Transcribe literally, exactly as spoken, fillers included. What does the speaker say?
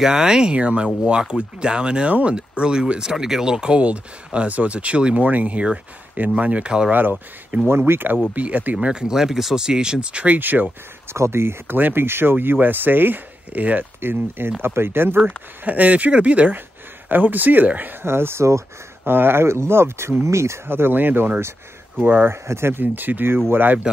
Guy here on my walk with Domino, and early, it's starting to get a little cold, uh, so it's a chilly morning here in Monument, Colorado. In one week, I will be at the American Glamping Association's trade show. It's called the Glamping Show U S A at, in, in up by Denver. And if you're gonna be there, I hope to see you there. Uh, so uh, I would love to meet other landowners who are attempting to do what I've done.